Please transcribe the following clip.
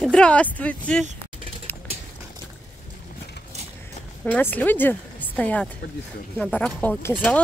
Здравствуйте. У нас люди стоят на барахолке.